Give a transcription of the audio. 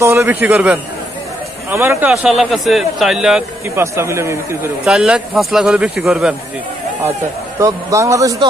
হলে বিক্রি করবেন? আমার একটা আশা আল্লাহর কাছে 4 লাখ কি 5 লাখ হলে আমি বিক্রি করবো। 4 লাখ 5 লাখ হলে বিক্রি করবেন। জি। আচ্ছা, তো বাংলাদেশে তো।